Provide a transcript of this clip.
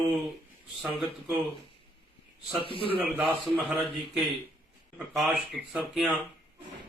संगत को सतगुरु रविदास महाराज जी के प्रकाश उत्सव किया।